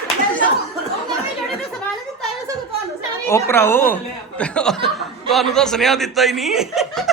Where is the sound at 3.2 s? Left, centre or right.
Centre.